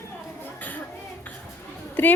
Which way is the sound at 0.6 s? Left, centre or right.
Left.